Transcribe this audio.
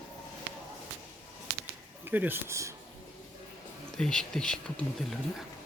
Görüyorsunuz. Değişik değişik but modellerini.